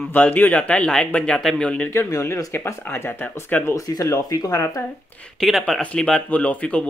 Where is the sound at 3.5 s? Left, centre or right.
Left.